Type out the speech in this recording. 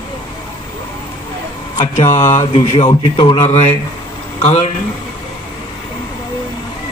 आजच्या दिवशी औचित्य होणार नाही, कारण.